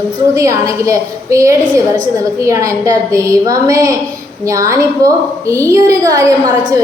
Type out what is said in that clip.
ശ്രുതിയാണെങ്കിൽ പേടിച്ച് വിറച്ച് നിൽക്കുകയാണ്. എന്റെ ദൈവമേ, ഞാനിപ്പോൾ ഈ ഒരു കാര്യം മറച്ചു.